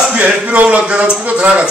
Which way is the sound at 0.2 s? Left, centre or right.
Right.